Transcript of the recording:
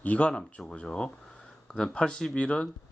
2가 남죠. 그죠? 그 다음 81은